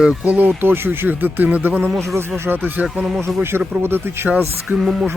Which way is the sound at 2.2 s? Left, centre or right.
Right.